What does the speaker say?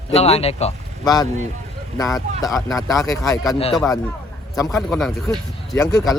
ระหว่างใดก่อน บ้านหน้าตาคล้ายๆกัน เออ แต่ว่าสำคัญกว่านั้นก็คือเสียงคือกัน